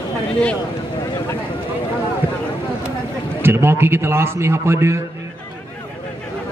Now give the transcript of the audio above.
चलो मौके की तलाश में यहाँ पर।